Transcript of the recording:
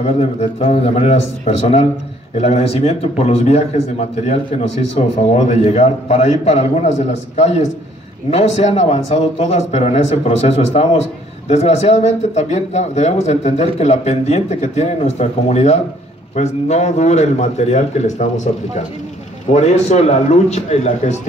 De manera personal el agradecimiento por los viajes de material que nos hizo favor de llegar para ir para algunas de las calles. No se han avanzado todas, pero en ese proceso estamos. Desgraciadamente también debemos de entender que la pendiente que tiene nuestra comunidad, pues no dura el material que le estamos aplicando. Por eso la lucha y la gestión.